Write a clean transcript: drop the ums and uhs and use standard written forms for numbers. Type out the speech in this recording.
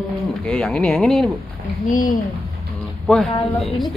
Oke, yang ini, Bu. Ini. Wah, kalau ini.